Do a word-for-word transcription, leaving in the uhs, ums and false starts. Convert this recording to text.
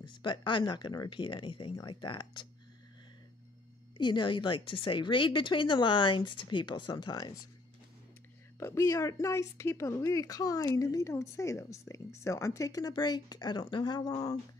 But I'm not gonna repeat anything like that. You know, you like to say, read between the lines to people sometimes. But we are nice people. We're kind, and we don't say those things. So I'm taking a break. I don't know how long.